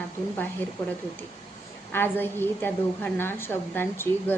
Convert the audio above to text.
बाहेर पडत होती. आजही त्या दोघांना शब्दांची.